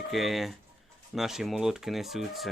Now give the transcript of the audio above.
Наші молодки несуться.